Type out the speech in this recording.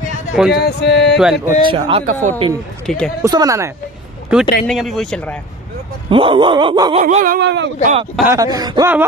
कौन सा? 12। अच्छा आपका 14, ठीक है। उसको बनाना है क्योंकि ट्रेंडिंग अभी वही चल रहा है।